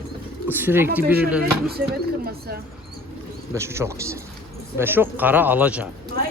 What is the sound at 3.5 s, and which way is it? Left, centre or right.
Speech, centre.